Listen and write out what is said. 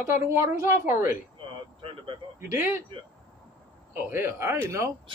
I thought the water was off already. No, I turned it back on. You did? Yeah. Oh, hell, I didn't know.